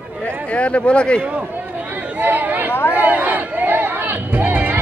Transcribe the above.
एयरले बोल केही।